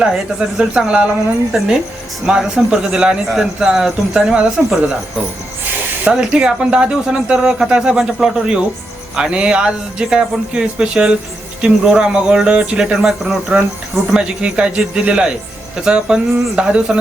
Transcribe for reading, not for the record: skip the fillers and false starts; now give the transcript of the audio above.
आहे, त्याचा रिझल्ट चांगला आला म्हणून त्यांनी माझा संपर्क दिला आणि त्यांचा तुमचा आणि माझा संपर्क झाला. हो. चालेल, ठीक आहे. आपण 10 दिवसानंतर खताळ साहेबांच्या प्लॉटवर येऊ आणि आज जे काय आपण केळी special, steam grow, Rama Gold, chelated micronutrient, root magic हे काय जे दिलेलं आहे, त्याचा आपण 10 दिवसानंतर.